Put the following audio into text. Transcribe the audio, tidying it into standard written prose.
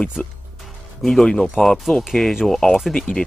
いつ。緑のパーツを形状合わせて入れ